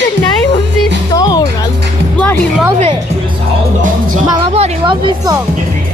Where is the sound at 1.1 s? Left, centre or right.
Centre.